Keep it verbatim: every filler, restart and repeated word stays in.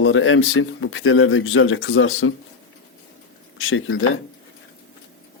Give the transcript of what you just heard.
Emsin. Bu pideler de güzelce kızarsın. Bu şekilde.